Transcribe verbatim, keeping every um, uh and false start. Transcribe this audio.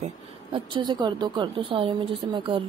अच्छे से कर दो कर दो सारे में जैसे मैं कर।